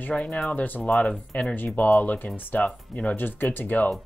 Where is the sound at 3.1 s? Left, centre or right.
Left.